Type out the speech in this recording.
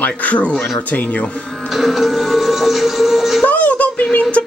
My crew entertain you. No, don't be mean to